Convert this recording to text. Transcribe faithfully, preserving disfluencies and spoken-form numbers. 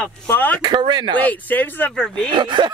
Fuck? Corinna. Wait, save some for me.